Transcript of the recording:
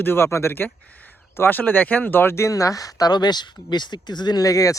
দেবো আপনাদেরকে। তো আসলে দেখেন 10 দিন না, তারও বেশ বেশ কিছুদিন লেগে গেছে।